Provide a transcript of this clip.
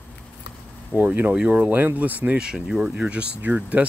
Or, you know, you're a landless nation. You're destined.